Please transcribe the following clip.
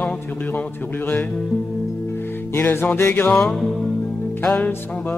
Turluron, turluret. Ils ont des grands caleçons bas.